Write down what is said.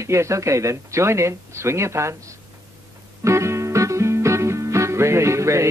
Yes, okay then. Join in. Swing your pants. Rainy, rainy.